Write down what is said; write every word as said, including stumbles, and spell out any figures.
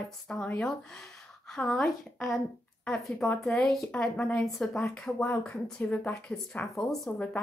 Lifestyle. Hi um, everybody, uh, my name's Rebecca. Welcome to Rebecca's Travels, or Rebecca.